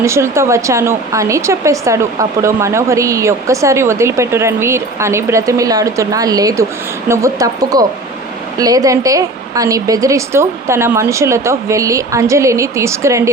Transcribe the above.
మనుషులతో వచ్చాను అని చెప్పేస్తాడు. అప్పుడు మనోహరి ఈ ఒక్కసారి వదిలిపెట్టు రణ్వీర్ అని బ్రతిమిలాడుతున్నా, లేదు నువ్వు తప్పుకో లేదంటే అని బెదిరిస్తూ తన మనుషులతో వెళ్ళి అంజలిని తీసుకురండి.